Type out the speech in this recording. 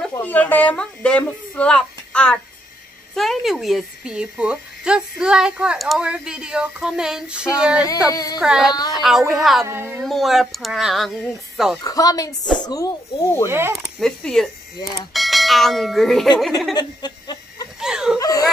Feel them slap at. So anyways, people, just like our video, comment, share, subscribe, and we have more pranks coming soon. Yeah, me feel angry.